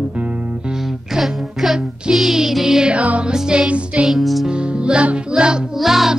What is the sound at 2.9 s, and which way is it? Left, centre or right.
Music, right.